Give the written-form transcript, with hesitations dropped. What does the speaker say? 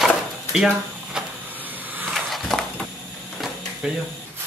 哎呀，哎呀。